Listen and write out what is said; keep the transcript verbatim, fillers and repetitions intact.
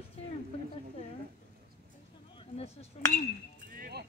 Here and put it back there. And this is for Mommy.